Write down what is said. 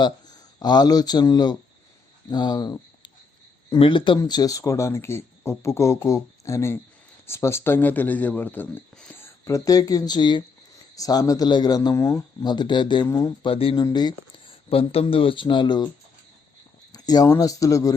ఆలోచనలో మిళితం చేసుకోవడానికి ఒప్పుకోకు అని స్పష్టంగా తెలియజేయబడుతుంది. ప్రత్యేకించి సామెతల గ్రంథము మొదటి అధ్యాయము 10 నుండి 19 వచనాలు యవనస్తుల గురించి.